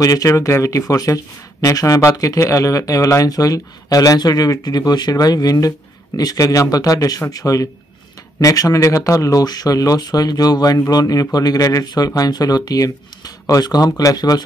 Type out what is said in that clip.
Deposited by gravity forces. Next हमें बात की थी एवलाइन सॉइल। एवलाइन सॉइल जो deposited by wind, इसका एग्जांपल था desert soil. Next हमने देखा था loess soil. Loess soil जो wind blown uniformly graded soil fine soil होती है और इसको हम कोलैप्सिबल।